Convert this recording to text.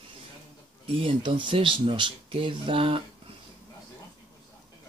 Y entonces nos queda.